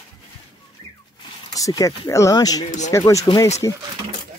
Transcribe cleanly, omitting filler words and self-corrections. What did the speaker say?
Isso aqui é lanche. Isso aqui é coisa de comer, isso aqui?